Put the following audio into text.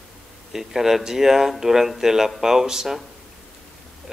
Y cada día durante la pausa.